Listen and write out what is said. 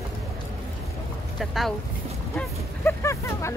Kita tahu.